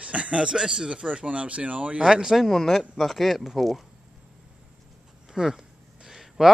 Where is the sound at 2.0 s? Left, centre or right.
Centre.